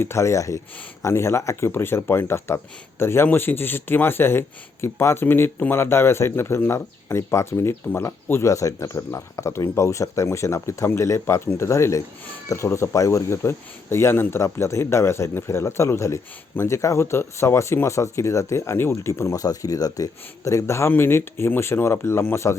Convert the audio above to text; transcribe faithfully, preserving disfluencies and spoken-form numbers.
थाळी आहे आणि ह्याला ॲक्युप्रेशर पॉईंट असतात. तर ह्या मशीनची सिस्टीम अशी आहे की पाच मिनिट तुम्हाला डाव्या साईडनं फिरणार आणि पाच मिनिट तुम्हाला उजव्या साईडनं फिरणार. आता तुम्ही पाहू शकताय, मशीन आपली थांबलेली आहे, पाच मिनटं झालेले आहे. तर थोडंसं पायवर घेतो आहे. तर यानंतर आपली आता ही डाव्या साईडनं फिरायला चालू झाली. म्हणजे काय होतं, सवाशी मसाज केली जाते आणि उलटी पण मसाज केली जाते. तर एक दहा मिनिट हे मशीनवर आपल्याला मसाज.